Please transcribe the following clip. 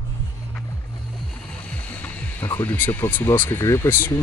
Находимся под Судакской крепостью.